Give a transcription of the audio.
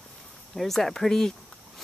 There's that pretty